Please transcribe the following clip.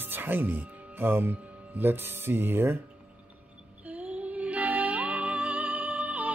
Tiny. Let's see here.